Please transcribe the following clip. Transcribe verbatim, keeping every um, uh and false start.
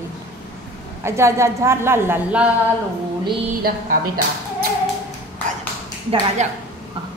आजा आजा आजा, ला ला ला लोली ला। आ बेटा आजा, इधर आजा।